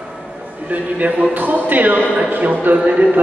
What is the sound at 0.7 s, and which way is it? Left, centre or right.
A man's voice, right.